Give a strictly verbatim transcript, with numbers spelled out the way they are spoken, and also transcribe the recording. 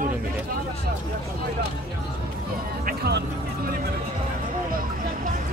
구름이래. I can't.